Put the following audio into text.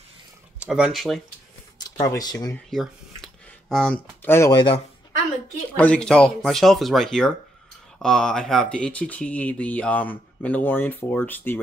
Eventually. Probably soon here. Either way, though. As you can tell, my shelf is right here. I have the ATTE, the Mandalorian Forge, the